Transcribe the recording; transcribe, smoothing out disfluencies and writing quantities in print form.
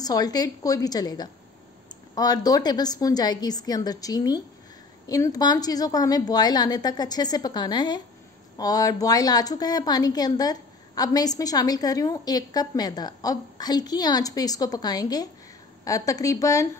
Salted कोई भी चलेगा। और 2 टेबलस्पून जाएगी इसके अंदर चीनी। इन तमाम चीज़ों को हमें बॉयल आने तक अच्छे से पकाना है। और बॉयल आ चुका है पानी के अंदर। अब मैं इसमें शामिल कर रही हूँ 1 कप मैदा। अब हल्की आंच पे इसको पकाएंगे तकरीबन।